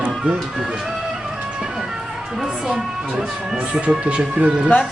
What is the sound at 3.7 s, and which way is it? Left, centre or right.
Speech, right.